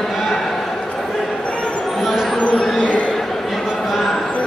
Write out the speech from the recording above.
Tunashukuru.